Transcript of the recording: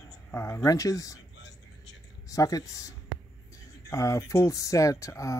Wrenches, sockets, full set.